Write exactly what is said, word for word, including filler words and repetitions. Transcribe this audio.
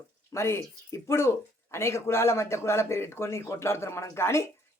మరి ఇప్పుడు అనేక కులాల మధ్య కులాల పేరు పెట్టుకొని కొట్లాడుతున్నాం మనం. కానీ.